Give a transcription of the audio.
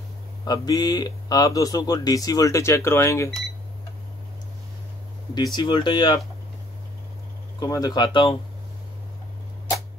अभी आप दोस्तों को DC voltage check करवाएंगे। डीसी वोल्टेज आपको मैं दिखाता हूँ।